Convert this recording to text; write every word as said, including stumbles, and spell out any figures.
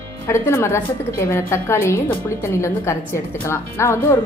அடுத்து நம்ம ரசத்துக்கு தேவையான தக்காளியையும் இந்த புளி தண்ணியில் வந்து கரைச்சி எடுத்துக்கலாம். நான் வந்து ஒரு